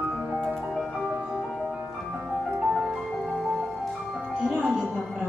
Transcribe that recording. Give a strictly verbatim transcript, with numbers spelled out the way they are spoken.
Která je ta